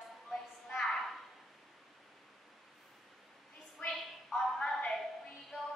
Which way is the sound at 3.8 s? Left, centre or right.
Centre.